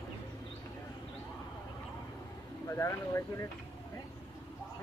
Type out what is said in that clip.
Jangan.